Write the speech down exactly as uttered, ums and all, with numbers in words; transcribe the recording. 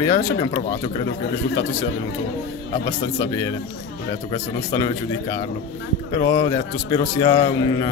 Ci abbiamo provato, credo che il risultato sia venuto abbastanza bene. Ho detto questo non sta noi a giudicarlo, però ho detto spero sia un